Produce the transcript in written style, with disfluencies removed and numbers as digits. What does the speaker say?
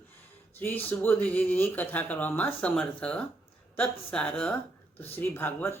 શ્રી સુબોધજીની કથા કરવામાં સમર્થ. તત્સાર, તો શ્રી ભાગવત.